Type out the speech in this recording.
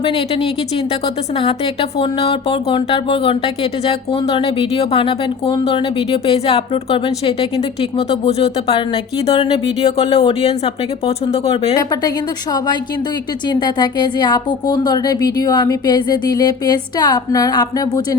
এটা নিয়ে কি চিন্তা করতেছেন? হাতে একটা ফোন নেওয়ার পর ঘন্টার পর ঘন্টা কেটে যায়, কোন ধরনের ভিডিও বানাবেন, কোন ধরনের ভিডিও পেজে আপলোড করবেন সেটা কিন্তু ঠিকমতো বুঝে হতে পারেন না। কি ধরনের ভিডিও করলে অডিয়েন্স আপনাকে পছন্দ করবে, ব্যাপারটা কিন্তু সবাই কিন্তু একটু চিন্তায় থাকে যে আপু কোন ধরনের ভিডিও আমি পেজে দিলে পেজটা আপনার বুঝে।